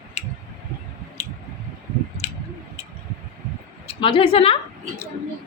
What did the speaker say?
মজা হয়েছে না?